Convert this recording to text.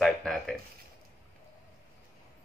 Start natin.